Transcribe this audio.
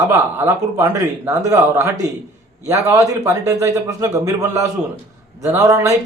आबा, आलापूर पांढरी, नांदगाव, रहाटी या गावातील पाणी टंचाईचा प्रश्न गंभीर बनला असून जनावरांनाही.